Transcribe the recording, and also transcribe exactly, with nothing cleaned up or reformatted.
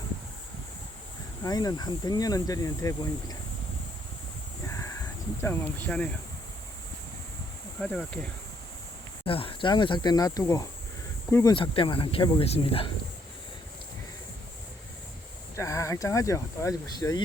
나이는 한 백 년 언저리는 돼 보입니다. 이야, 진짜 어마무시하네요. 가져갈게요. 자, 작은 삭대 놔두고 굵은 삭대만 한 캐보겠습니다. 짱짱하죠? 도라지 보시죠.